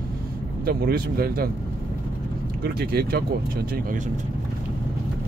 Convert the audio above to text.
일단 모르겠습니다. 일단 그렇게 계획 잡고 천천히 가겠습니다.